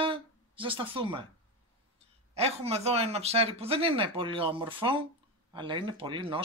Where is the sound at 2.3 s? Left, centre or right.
Centre.